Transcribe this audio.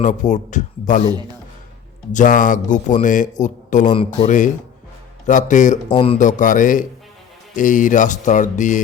Foot বালু, যা গোপনে উত্তোলন করে রাতের অন্ধকারে এই রাস্তার দিয়ে।